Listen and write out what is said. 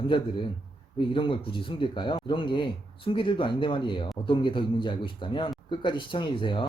남자들은 왜 이런 걸 굳이 숨길까요? 이런 게 숨길 일도 아닌데 말이에요. 어떤 게 더 있는지 알고 싶다면 끝까지 시청해주세요.